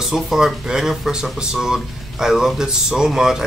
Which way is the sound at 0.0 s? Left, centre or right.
Centre.